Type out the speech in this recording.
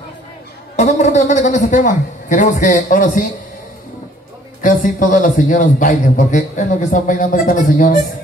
Nos vamos rápidamente con este tema. Queremos que ahora sí casi todas las señoras bailen, porque es lo que están bailando ahorita las señoras.